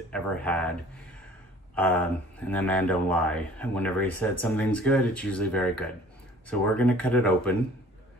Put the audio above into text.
Ever had. And that man don't lie. And whenever he said something's good, it's usually very good. So we're gonna cut it open.